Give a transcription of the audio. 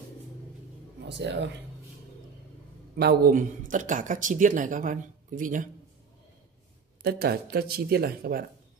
Nó sẽ bao gồm tất cả các chi tiết này các bạn quý vị nhé. Tất cả các chi tiết này các bạn ạ.